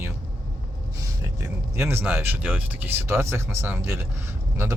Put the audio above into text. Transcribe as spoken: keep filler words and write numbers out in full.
Я не знаю, что делать в таких ситуациях на самом деле. Надо.